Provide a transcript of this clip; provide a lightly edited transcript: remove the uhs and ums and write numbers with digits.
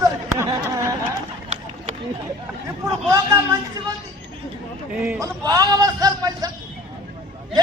ఇప్పుడు మోకా మంచిగా ఉంది. వాళ్ళు బాగా వస్తారు పైసలు.